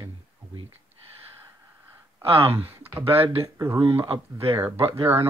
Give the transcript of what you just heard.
In a week. A bedroom up there, but there are no